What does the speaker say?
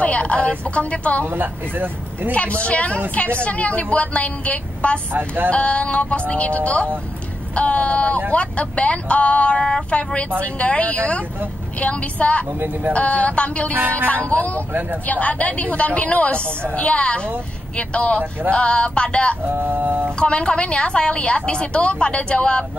Ya, bukan titel, caption yang dibuat 9gag pas ngeposting itu tuh, what a band or favorite singer you yang bisa tampil di panggung yang ada di hutan pinus ya gitu. Pada komen-komennya saya lihat di situ pada jawab.